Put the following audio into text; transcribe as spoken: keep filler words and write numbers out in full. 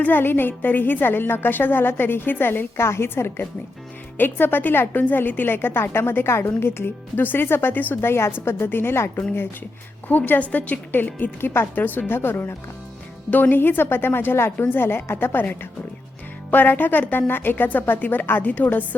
झाली नाही तरीही चालेल, नकाशा झाला तरीही चालेल, काहीच हरकत नाही. एक चपाती लाटून झाली, तिला एका ताटामध्ये काढून घेतली. दुसरी चपातीसुद्धा याच पद्धतीने लाटून घ्यायची. खूप जास्त चिकटेल इतकी पातळसुद्धा करू नका. दोन्हीही चपात्या माझ्या लाटून झाल्या. आता पराठा करूया. पराठा करताना एका चपातीवर आधी थोडंसं.